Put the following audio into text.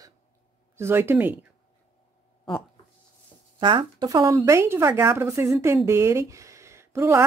18,5. Ó, tá? Tô falando bem devagar pra vocês entenderem, pro